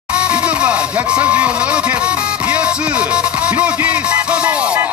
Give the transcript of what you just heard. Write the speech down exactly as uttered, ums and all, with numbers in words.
ビブナンバーひゃくさんじゅうよん長野県宮津弘明スタート。